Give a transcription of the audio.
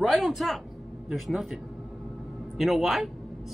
Right on top, there's nothing. You know why?